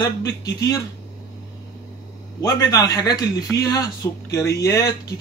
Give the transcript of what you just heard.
مسبك كتير، وابعد عن الحاجات اللي فيها سكريات كتير.